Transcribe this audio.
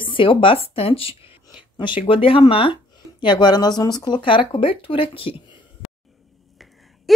Desceu bastante, não chegou a derramar. E agora nós vamos colocar a cobertura aqui. E